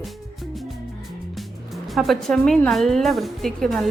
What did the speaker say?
അപ്പോൾ ചെമ്മീൻ നല്ല വൃത്തിക്ക് നല്ല